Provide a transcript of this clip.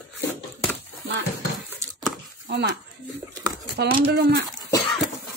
Mak. Oh, Mak. Tolong dulu, Mak.